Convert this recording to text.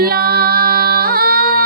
ला।